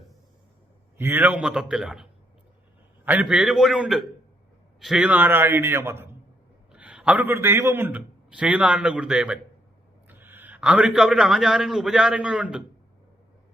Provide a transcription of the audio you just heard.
ഈഴവ മതത്തിലാണ്. അതിന് പേര് പോലും ഉണ്ട്, ശ്രീനാരായണീയ മതം. അവർക്കൊരു ദൈവമുണ്ട്, ശ്രീനാരായണ ഗുരുദേവൻ. അവർക്ക് അവരുടെ ആചാരങ്ങളും ഉപചാരങ്ങളുമുണ്ട്.